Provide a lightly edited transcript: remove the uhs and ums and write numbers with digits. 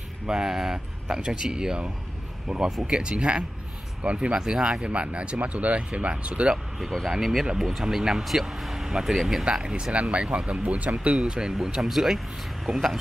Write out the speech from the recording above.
và tặng cho chị một gói phụ kiện chính hãng. Còn phiên bản thứ hai, phiên bản trước mắt chúng ta đây, phiên bản số tự động thì có giá niêm yết là 405 triệu và thời điểm hiện tại thì xe lăn bánh khoảng tầm 440 cho đến 450, cũng tặng.